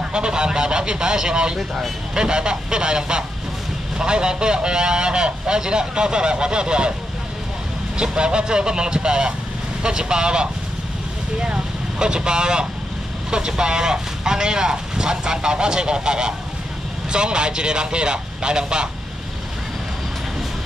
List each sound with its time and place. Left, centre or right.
0.0 s speech: right
8.0 s speech: right